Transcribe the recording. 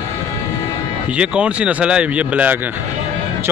ये कौन सी नस्ल है? ये ब्लैक है।